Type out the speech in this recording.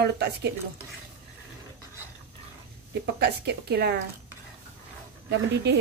Letak sikit dulu. Dia pekat sikit okeylah. Dah mendidih.